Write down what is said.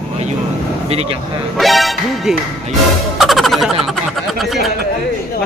Ayun. Binigyan ka. Hindi. Ayun. Kasi.